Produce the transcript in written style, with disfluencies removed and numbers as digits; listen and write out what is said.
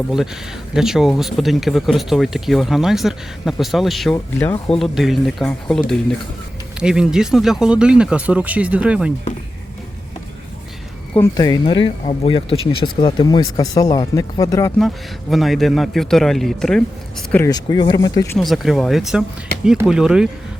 Були, для чого господинки використовують такий органайзер, написали, що для холодильника. В холодильник. І він дійсно для холодильника, 46 гривень. Контейнери, або, як точніше сказати, миска салатник квадратна. Вона йде на 1,5 літри, з кришкою герметично закриваються. І кольори.